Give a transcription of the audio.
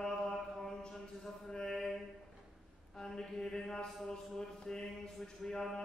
Our consciences aflame, and giving us those good things which we are not.